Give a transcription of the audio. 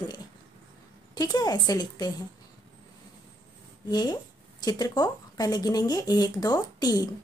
ठीक है, ऐसे लिखते हैं। ये चित्र को पहले गिनेंगे 1 2 3।